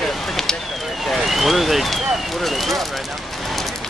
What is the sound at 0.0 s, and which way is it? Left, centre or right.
Fire, centre.